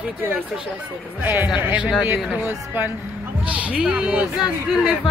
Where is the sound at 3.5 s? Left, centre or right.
Centre.